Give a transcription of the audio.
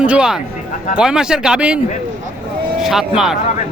জোয়ান। কয় মাসের গাভিন? 7 মাস।